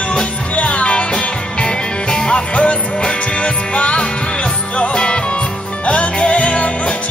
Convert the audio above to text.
Is counting. I first produced my pistols and then.